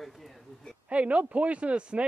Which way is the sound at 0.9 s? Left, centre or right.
Right.